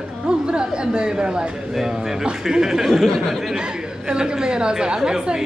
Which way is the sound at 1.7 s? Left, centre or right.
Centre.